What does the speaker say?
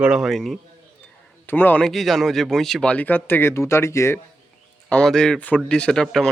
করা হয়নি। তোমরা অনেকেই জানো যে বৈঁচি বালিঘাট থেকে 2 তারিখে আমাদের 4D set আপটা।